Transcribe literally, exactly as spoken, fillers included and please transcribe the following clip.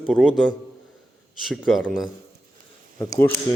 Порода шикарна. А коштує.